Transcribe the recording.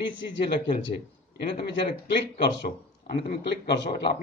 જે લખેલ છે એને તમે જ્યારે ક્લિક કરશો અને તમે ક્લિક કરશો એટલે આપણી.